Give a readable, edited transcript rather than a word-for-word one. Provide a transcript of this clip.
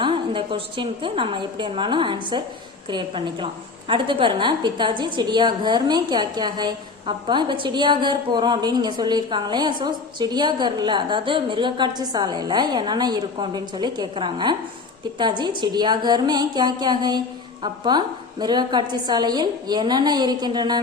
இந்த கொஸ்டினுக்கு நம்ம எப்படி வேணாலும் ஆன்சர் கிரியேட் பண்ணிக்கலாம். அடுத்து பாருங்க, பித்தாஜி சிடியா கர் மே கியா கியா ஹை. அப்பா இப்போ சிடியாகர் போகிறோம் அப்படின்னு நீங்கள் சொல்லியிருக்காங்களே, ஸோ சிடியாகரில் அதாவது மிருகக்காட்சி சாலையில் என்னென்ன இருக்கும் அப்படின்னு சொல்லி கேட்குறாங்க. பித்தாஜி சிடியாகர் மே கியா கியா ஹை. அப்பா மிருகக்காட்சி சாலையில் என்னென்ன இருக்கின்றன?